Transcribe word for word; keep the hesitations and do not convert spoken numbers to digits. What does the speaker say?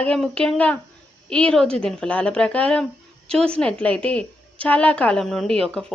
అలాగే ముఖ్యంగా ఈరోజు దినఫలాల ప్రకారం చూసినట్లయితే చాలా కాలం నుండి ఒక.